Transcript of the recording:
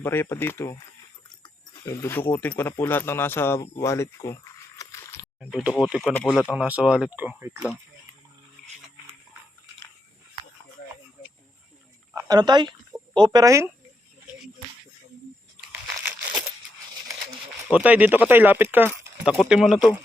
Barya pa dito. So, dudukutin ko na po lahat ng nasa wallet ko. Dudukutin ko na po lahat ng nasa wallet ko. Wait lang. Ano tay? Operahin? O tay, dito ka tay, lapit ka. Takutin mo na to.